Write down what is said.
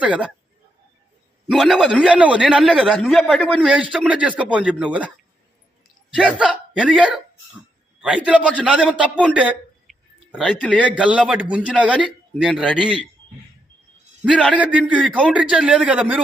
కదా. నువ్వు అన్నావు కదా, నువ్వే అన్నావు, నేను అనలే కదా. నువ్వే బయటకు పోయి నువ్వే ఇష్టం చేసుకోపో అని చెప్పినావు కదా. చేస్తా, ఎందుకు? రైతుల పక్షం నాదేమో తప్పు ఉంటే రైతులు ఏ గల్లబట్టి గుంజినా కానీ నేను రెడీ. మీరు అడగ దీనికి కౌంటర్ ఇచ్చేది లేదు కదా మీరు.